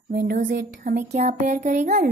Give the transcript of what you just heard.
Windows 8 हमें क्या appear करेगा?